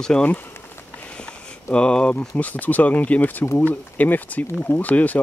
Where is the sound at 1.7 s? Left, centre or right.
Centre.